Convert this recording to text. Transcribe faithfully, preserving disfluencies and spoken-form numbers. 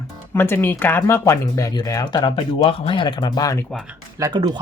มันจะมีการ์ดมากกว่าหนึ่งแบบอยู่แล้ว แต่เราไปดูว่าเขาให้อะไรกันมาบ้างดีกว่า แล้วก็ดู